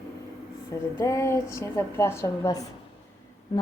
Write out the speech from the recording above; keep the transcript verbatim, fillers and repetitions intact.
Serdecznie zapraszam Was.